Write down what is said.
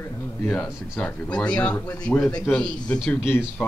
Yes, exactly. The White River with the two geese.